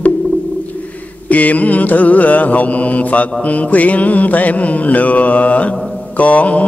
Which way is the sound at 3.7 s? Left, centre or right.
Left.